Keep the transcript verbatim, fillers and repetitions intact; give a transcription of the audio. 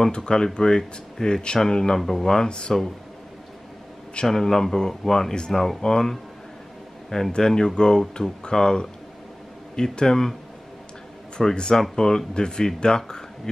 Want to calibrate uh, channel number one, so channel number one is now on, and then you go to cal item. For example, the V D A C.